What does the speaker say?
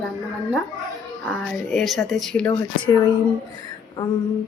রান্নাবান্না। আর এর সাথে ছিল হচ্ছে ওই।